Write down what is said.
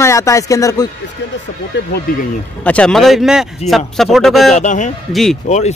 जाता है इसके अंदर कोई? इसके अंदर सपोर्टें बहुत दी गई हैं। अच्छा, मतलब इसमें सपोर्ट का ज़्यादा है जी। और।